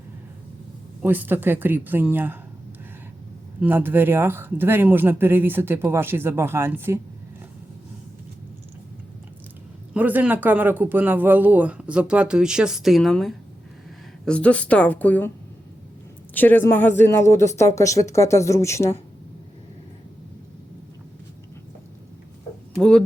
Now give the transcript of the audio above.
Ось таке кріплення на дверях. Двері можна перевісити по вашій забаганці. Морозильна камера куплена в Алло з оплатою частинами, з доставкою. Через магазин Алло доставка швидка та зручна.